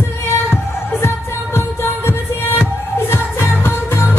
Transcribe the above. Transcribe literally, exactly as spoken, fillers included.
To ya. 'Cause Uptown Funk don't give it to ya. 'Cause Uptown Funk don't.